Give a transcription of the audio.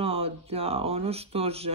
Da ono što